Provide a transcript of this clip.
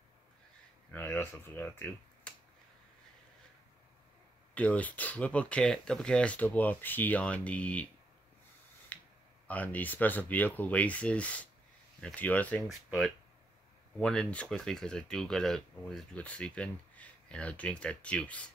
And I also forgot to. There was triple cash, double cash, double RP on the special vehicle races and a few other things, but one ends quickly because I do gotta always good sleep in, and I'll drink that juice.